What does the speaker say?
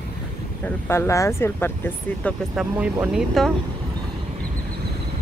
El palacio, el parquecito que está muy bonito.